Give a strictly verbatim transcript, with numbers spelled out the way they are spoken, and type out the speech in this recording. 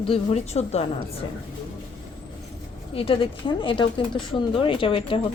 দুই ভরি চোদ্দ আনা আছে। এটা দেখেন, এটাও কিন্তু সুন্দর। এটা ওয়েটটা।